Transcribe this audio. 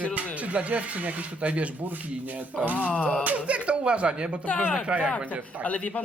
Czy dla dziewczyn jakieś tutaj, wiesz, burki, nie? To jak to uważa, nie? Bo to w różnych krajach będzie. Tak. Ale wie pan,